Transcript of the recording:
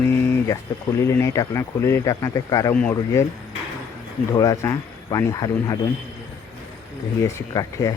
मी जास्त खोलीले नाही टाकणार, खोलीले टाकणार तर कारव मोडजेल धोळाचा पाणी हलवून हलवून. ही अशी काठी आहे.